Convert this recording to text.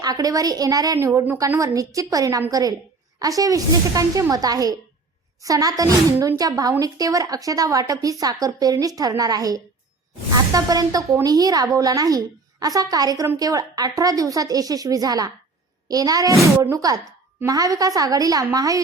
आकडेवारी येणाऱ्या निवडणुकांवर निश्चित परिणाम करेल, असे विश्लेषकांचे मत आहे. सनातनी हिंदूंच्या भावनिकतेवर अक्षता वाटप ही साखर पेरणीच ठरणार आहे. आतापर्यंत कोणीही राबवला नाही असा कार्यक्रम केवळ 18 दिवसात यशस्वी झाला. येणाऱ्या निवडणुकात महाविकास आघाडीला महायुती.